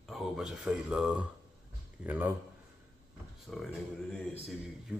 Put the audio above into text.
A whole bunch of fake love, you know? So it is what it is. See, you